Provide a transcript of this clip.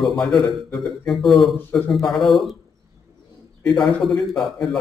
Mayores de 360 grados y también se utiliza en la